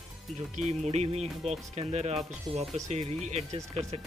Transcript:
जो कि मुड़ी हुई है बॉक्स के अंदर, आप इसको वापस से री एडजस्ट कर सकते।